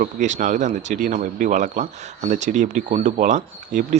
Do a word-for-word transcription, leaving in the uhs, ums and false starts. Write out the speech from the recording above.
Propagation ஆகுது, அந்த செடியை நம்ம எப்படி வளர்க்கலாம், அந்த செடியை எப்படி கொண்டு போகலாம், எப்படி.